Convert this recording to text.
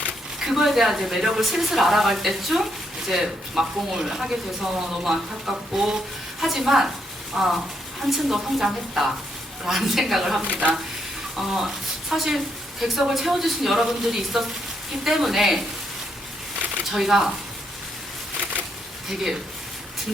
그거에 대한 이제 매력을 슬슬 알아갈 때쯤 이제 막공을 하게 돼서 너무 안타깝고, 하지만 한층 더 성장했다라는 생각을 합니다. 사실 객석을 채워주신 여러분들이 있었기 때문에 저희가 되게